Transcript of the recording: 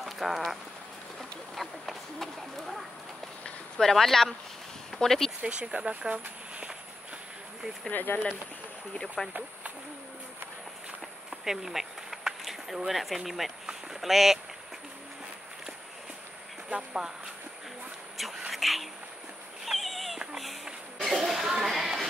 Kak. Tapi apa kat sini tak ada orang? Sebab dah malam. Orang dah tidur. Station kat belakang. Kita kena jalan pergi depan tu. Family Mart. Ada orang nak Family Mart. Pelik. Lapar. Jom makan.